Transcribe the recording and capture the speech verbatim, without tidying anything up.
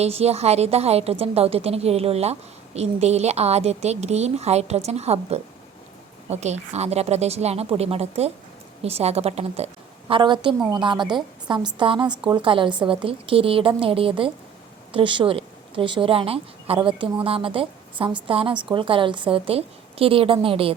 ദേശീയ ഹരിത ഹൈഡ്രജൻ ദൗത്യത്തിന് കീഴിലുള്ള ഇന്ത്യയിലെ ആദ്യത്തെ green hydrogen hub. Okay, ആന്ധ്രാപ്രദേശിലാണ് പുടിമടക്ക്, വിശാഖപട്ടണത്ത്. അറുപത്തി മൂന്നാമത് സംസ്ഥാന സ്കൂൾ കലോത്സവത്തിൽ കിരീടം നേടിയത് തൃശ്ശൂർ. തൃശ്ശൂരാണ് അറുപത്തി മൂന്നാമത് സംസ്ഥാന സ്കൂൾ കലോത്സവത്തിൽ കിരീടം നേടിയത്.